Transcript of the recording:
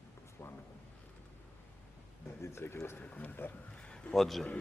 Посланнику. Дивіться, який гострий коментар. Отже,